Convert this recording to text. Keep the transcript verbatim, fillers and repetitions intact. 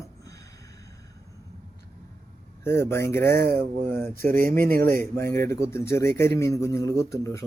ഭയങ്കര ചെറിയ മീനുകളെ ഭയങ്കരമായിട്ട് കൊത്തുന്നു. ചെറിയ കരിമീൻ കുഞ്ഞുങ്ങൾ കൊത്തുന്നുണ്ട്. പക്ഷെ.